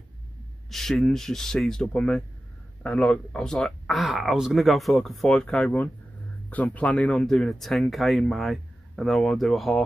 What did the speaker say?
shins just seized up on me, and like I was like, I was gonna go for like a 5K run because I'm planning on doing a 10K in May, and then I want to do a half.